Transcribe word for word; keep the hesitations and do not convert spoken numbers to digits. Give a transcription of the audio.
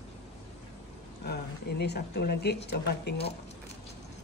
Ah, ini satu lagi, coba tengok.